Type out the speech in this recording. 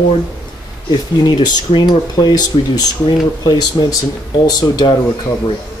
If you need a screen replaced, we do screen replacements and also data recovery.